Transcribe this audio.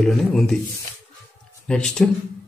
ఉంది. నెక్స్ట్.